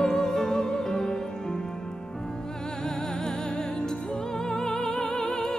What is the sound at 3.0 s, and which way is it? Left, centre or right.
Music, left.